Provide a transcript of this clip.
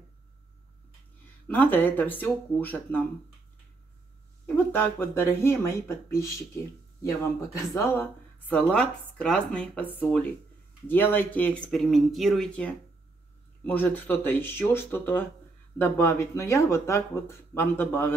Надо это все кушать нам. И вот так вот, дорогие мои подписчики, я вам показала салат с красной фасоли. Делайте, экспериментируйте. Может, кто-то еще что-то добавит, но я вот так вот вам добавила.